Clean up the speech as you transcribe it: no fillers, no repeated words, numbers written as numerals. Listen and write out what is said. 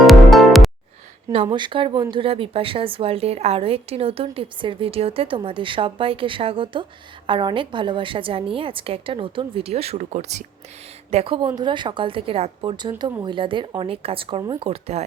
নমস্কার বন্ধুরা, বিপাশাস ওয়ার্ল্ডের আরও একটি নতুন টিপসের ভিডিওতে তোমাদের সবাইকে স্বাগত আর অনেক ভালোবাসা জানিয়ে আজকে একটা নতুন ভিডিও শুরু করছি। দেখো বন্ধুরা, সকাল থেকে রাত পর্যন্ত মহিলাদের অনেক কাজকর্মই করতে হয়।